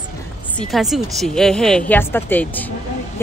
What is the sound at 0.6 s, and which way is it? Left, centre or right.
Speech, centre.